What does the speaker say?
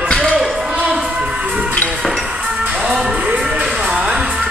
Let's go! Come on.